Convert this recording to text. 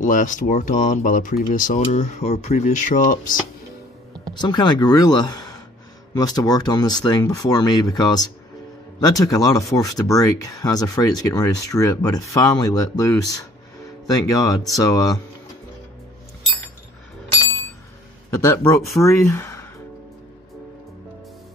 Last worked on by the previous owner or previous shops. Some kind of gorilla must have worked on this thing before me, because that took a lot of force to break. I was afraid it's getting ready to strip, but it finally let loose. Thank God. So, but that broke free.